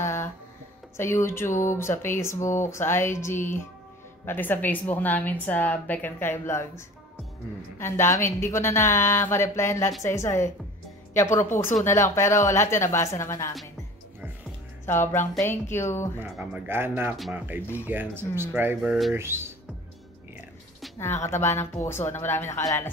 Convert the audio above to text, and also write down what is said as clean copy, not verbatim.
Sa YouTube, sa Facebook, sa IG, pati sa Facebook namin sa Beck and Kai Vlogs. Ang dami. Hindi ko na ma-replyan lahat sa isa eh. Kaya puro puso na lang. Pero lahat yun nabasa naman namin. Sobrang thank you. Mga kamag-anak, mga kaibigan, subscribers. Yan. Nakakataba ng puso na marami nakaalala.